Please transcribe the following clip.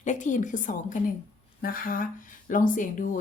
เลขที่เห็นคือ 2 กับ 1 นะคะ ลองเสี่ยงดู